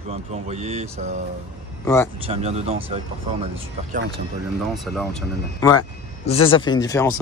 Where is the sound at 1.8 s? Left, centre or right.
Centre.